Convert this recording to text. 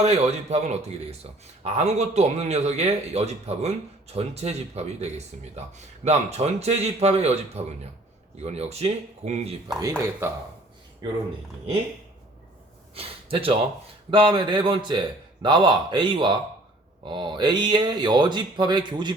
여집합은 어떻게 되겠어? 아무것도 없는 녀석의 여집합은 전체 집합이 되겠습니다. 그 다음 전체 집합의 여집합은요. 이건 역시 공집합이 되겠다. 요런 얘기. 됐죠? 그 다음에 네 번째, 나와 A와 A의 여집합의 교집.